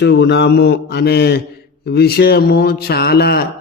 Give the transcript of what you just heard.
ఉన్నాము అనే విషయము చాలా.